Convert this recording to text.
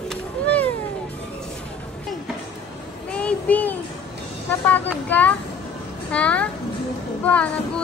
Baby, napagod ka? Ha? Ba,